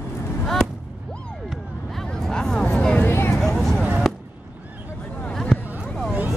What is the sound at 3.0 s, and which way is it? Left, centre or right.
Vehicle, left.